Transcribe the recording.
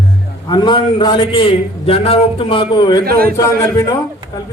హనుమాన్ ర్యాలీకి జెండా ఊపుతూ మాకు ఎంతో ఉత్సాహం కలిపిండు.